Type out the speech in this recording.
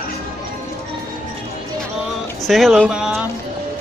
Say hello.